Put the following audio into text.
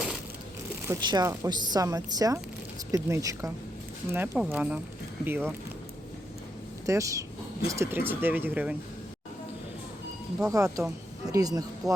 Хоча ось саме ця спідничка непогана, біла. Теж 239 гривень. Багато різних.